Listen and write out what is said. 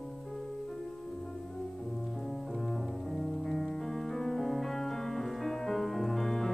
(no speech)